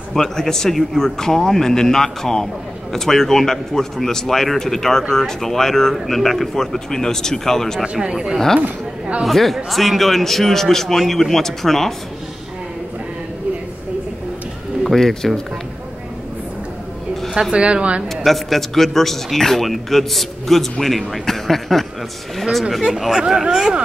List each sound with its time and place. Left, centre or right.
0.4 s speech: centre
7.8 s speech: right
9.2 s speech: centre
14.9 s speech: centre
17.5 s speech: right
18.0 s speech: centre